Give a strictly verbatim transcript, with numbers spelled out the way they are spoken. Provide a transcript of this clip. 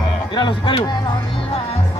Míralo, sicario.